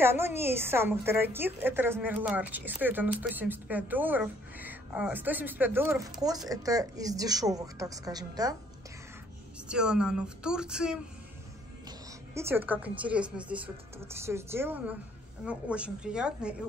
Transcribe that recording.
Оно не из самых дорогих, это размер large, и стоит оно 175 долларов. 175 долларов COS, это из дешевых, так скажем, да. Сделано оно в Турции. Видите, вот как интересно здесь вот это вот все сделано. Оно очень приятно и